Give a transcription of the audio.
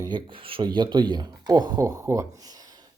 Як що є, то є. Охо-хо.